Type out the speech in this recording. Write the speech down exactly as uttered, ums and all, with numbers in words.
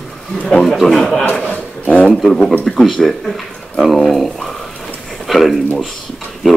本当に本当に僕はびっくりして、あの彼にもう。